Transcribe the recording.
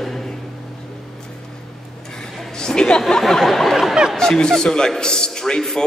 She was just so like straightforward.